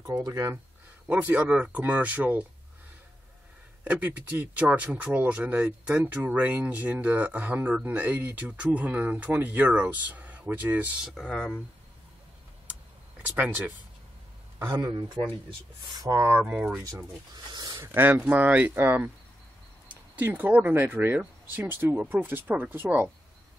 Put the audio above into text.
Called again. One of the other commercial MPPT charge controllers, and they tend to range in the 180 to 220 euros, which is expensive. 120 is far more reasonable. And my team coordinator here seems to approve this product as well.